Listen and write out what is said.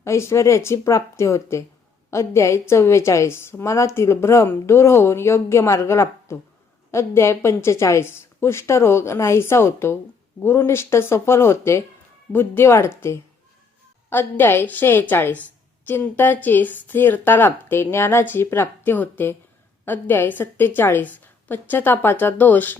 ऐश्वर्याची प्राप्ती होते. अध्याय 44. मनातील भ्रम दूर होऊन योग्य मार्ग लाभतो. अध्याय 45. कुष्ठरोग नाहीसा होतो. गुरुनिष्ठ सफल होते. बुद्धी वाढते. अध्याय 46. चिंताची स्थिरता लाभते. ज्ञानाची प्राप्ती होते. अध्याय 47. पश्चातापाचा दोष.